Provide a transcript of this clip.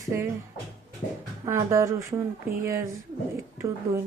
আদা, রসুন, পেঁয়াজ, একটু।